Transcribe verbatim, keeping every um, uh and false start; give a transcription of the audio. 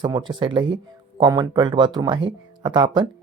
समोरच्या साईडलाही common toilet bathroom आहे. आता आपण.